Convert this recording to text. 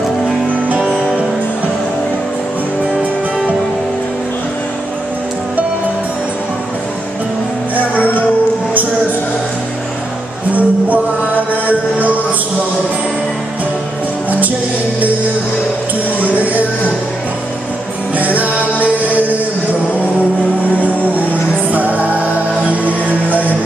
Every little treasure was wide and slow. I chained him to an anvil, and I let him go. And 5 years later.